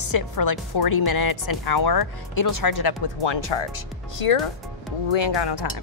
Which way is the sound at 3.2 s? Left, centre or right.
Left.